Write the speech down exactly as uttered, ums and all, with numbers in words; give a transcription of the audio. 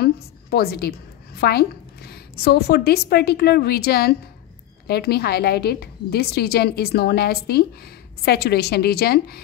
Positive. Fine. So for this particular region, let me highlight it. This region is known as the saturation region.